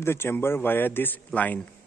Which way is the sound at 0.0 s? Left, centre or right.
Left.